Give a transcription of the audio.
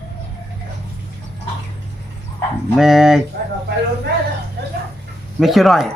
แม่เขียวน้อย